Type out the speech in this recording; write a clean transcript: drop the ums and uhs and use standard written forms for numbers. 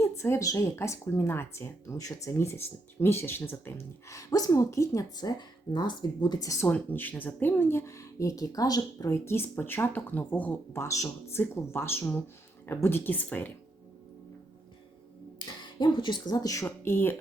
Це вже якась кульмінація, тому що це місячне затемнення. 8 квітня це у нас відбудеться сонячне затемнення, яке каже про якийсь початок нового вашого циклу в вашому будь-якій сфері. Я вам хочу сказати, що і